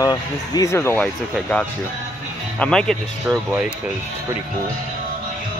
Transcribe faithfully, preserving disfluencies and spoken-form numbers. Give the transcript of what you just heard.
Uh, this, these are the lights. Okay, got you. I might get the strobe light because it's pretty cool.